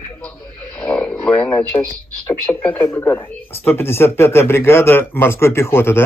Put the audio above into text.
Военная часть, 155-я бригада. 155-я бригада морской пехоты, да?